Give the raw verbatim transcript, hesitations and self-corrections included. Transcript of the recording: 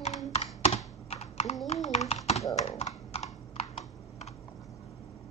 Leave though.